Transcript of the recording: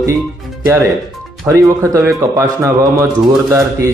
હતી. ત્યારે ફરી વખત હવે કપાસના ભાવમાં જોરદાર તેજી.